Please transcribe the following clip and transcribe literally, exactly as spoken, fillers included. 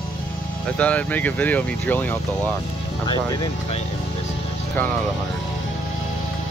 I thought I'd make a video of me drilling out the lock. I'm I didn't tighten this. Count out a hundred.